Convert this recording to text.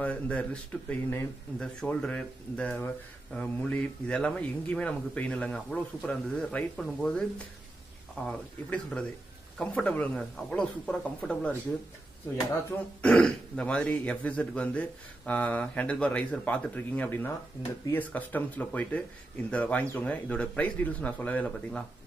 இந்த wrist pain, இந்த shoulder, இந்த முழி, இது எல்லாமே எங்கேயுமே நமக்கு பெயின் இல்லைங்க. அவ்வளோ சூப்பராக இருந்தது. ரைட் பண்ணும்போது எப்படி சொல்கிறது, கம்ஃபர்டபுளுங்க, அவ்வளோ சூப்பராக கம்ஃபர்டபுளாக இருக்குது. ஸோ யாராச்சும் இந்த மாதிரி எஃப்இசட்டுக்கு வந்து handle bar riser பார்த்துட்டு இருக்கீங்க அப்படின்னா இந்த பிஎஸ் கஸ்டம்ஸில் போயிட்டு இந்த வாங்கிக்கோங்க. இதோட ப்ரைஸ் டீட்டெயில்ஸ் நான் சொல்லவே இல்லை பார்த்தீங்களா.